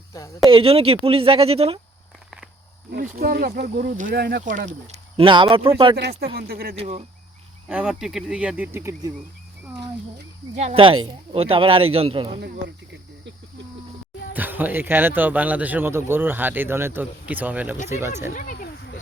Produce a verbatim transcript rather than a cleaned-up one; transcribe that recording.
এই জন্য কি পুলিশ দেখা যেত না? পুলিশ তো আর আপনার গরু ধরে আইনা কড়া দেবে। না, আমার প্রপার্টি রাস্তা বন্ধ করে দিব, আবার টিকিট ইয়া দিয়ে টিকিট দিব। তাই ও তো আবার আরেক যন্ত্রণা। অনেক বড় টিকিট দেয়। তো এখানে তো বাংলাদেশের মতো গরুর হাট এই ধরনের তো কিছু হবে না, বুঝতেই পারছেন।